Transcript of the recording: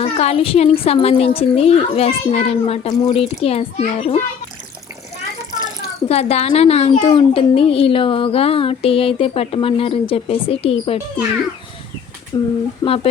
కాలుష్యానికి సంబంధించింది వేస్తున్నారనమాట. మూడింటికి వేస్తున్నారు. ఇంకా దానా నానుతూ ఉంటుంది. ఈలోగా టీ అయితే పెట్టమన్నారని చెప్పేసి టీ పెడుతున్నాను. మా.